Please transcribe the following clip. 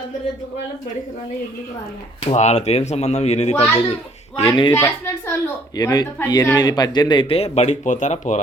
అందరు ఎందుకు రాలే, బడికి రాలే, ఎందుకు రాలే? వాళ్ళతో ఏం సంబంధం? 8:18, 8:18 అయితే బడికి పోతారా పోరా?